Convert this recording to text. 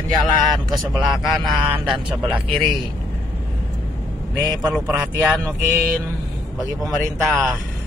Jalan ke sebelah kanan dan sebelah kiri. Ini perlu perhatian mungkin bagi pemerintah.